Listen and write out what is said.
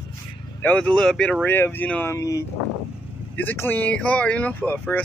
That was a little bit of revs, you know what I mean? It's a clean car, you know, for a first.